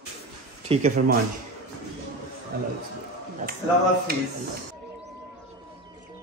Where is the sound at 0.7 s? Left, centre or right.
Right.